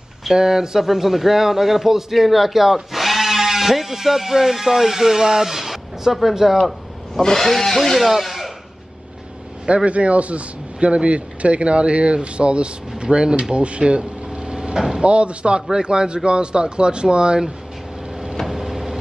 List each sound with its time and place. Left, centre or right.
0.3 s a man's voice: centre
7.2 s speech: centre
8.2 s a sound: centre
9.8 s speech: right
15.0 s speech: right
15.7 s a man's voice: right
18.5 s vehicle: centre